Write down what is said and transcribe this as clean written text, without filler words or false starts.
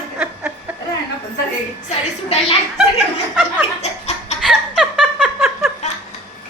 राहणार पण सगळे. साडी सुटायला लागली.